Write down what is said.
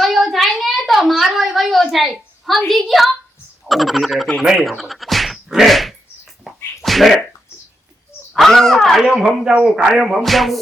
વયો જાય ને તો મારોય વયો જાય, સમજી ગયો? ઊભી રહે તું, નહીં હમણાં. લે લે, હવે હું કાયમ સમજાવું, કાયમ સમજાવું.